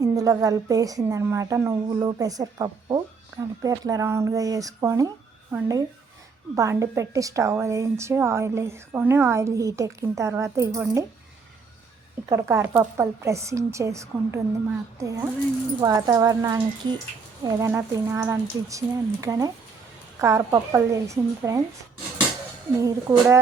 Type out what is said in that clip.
ఇందులో కలిపేసింది అనమాట. నువ్వులు పెసరపప్పు కలిపి అట్లా రౌండ్గా చేసుకొని వండి బాండి పెట్టి స్టవ్ వెలిగించి ఆయిల్ వేసుకొని ఆయిల్ హీట్ ఎక్కిన తర్వాత ఇవ్వండి. ఇక్కడ కారపప్పలు ప్రెస్సింగ్ చేసుకుంటుంది మా అత్తయ్య. వాతావరణానికి ఏదైనా తినాలనిపించింది, అందుకనే కారపప్పలు చేసింది ఫ్రెండ్స్. మీరు కూడా.